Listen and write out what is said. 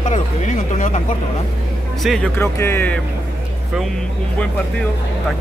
Para los que vienen en un torneo tan corto, ¿verdad? Sí, yo creo que fue un buen partido.